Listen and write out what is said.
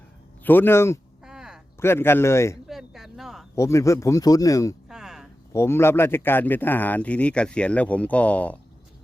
01 ค่ะ เพื่อนกันเลย เป็นเพื่อนกันเนาะ ผมเป็นเพื่อนผม01 ค่ะ ผมรับราชการเป็นทหารทีนี้เกษียณแล้วผมก็